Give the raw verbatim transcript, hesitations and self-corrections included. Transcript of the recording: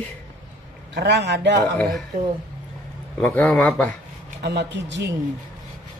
Kerang ada sama itu. Makan sama apa? Sama kijing.